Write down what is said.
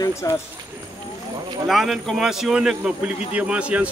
Sas. Kalahngan en komwasi onek me pwilikihdi mwahsi ansou.